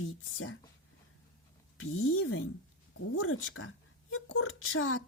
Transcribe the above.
Півень, курочка і курчата.